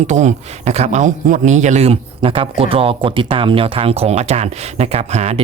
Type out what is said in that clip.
ตรงๆนะครับเอางวดนี้อย่าลืมนะครับกดรอกดติดตามแนวทางของอาจารย์นะครับหา